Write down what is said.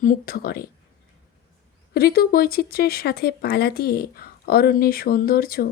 মুগ্ধ করে। ঋতু বৈচিত্র্যের সাথে পালা দিয়ে অরণ্যের সৌন্দর্য।